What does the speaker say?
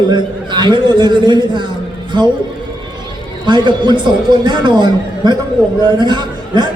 เลย หายไปหมดเลยทีนี้ ไม่มีทางเขา ไปกับคุณสองคนแน่นอน ไม่ต้องห่วงเลยนะครับและ